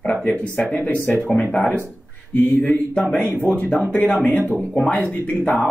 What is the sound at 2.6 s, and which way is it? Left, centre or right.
Speech, left.